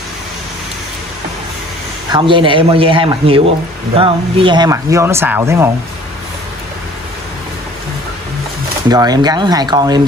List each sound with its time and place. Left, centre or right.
2.1 s speech: centre
8.9 s speech: centre